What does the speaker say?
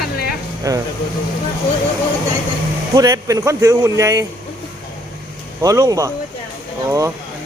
เออ ผู้ใดเป็นคนถือหุ้นใหญ่ อ๋อลุงบ่ อ๋อ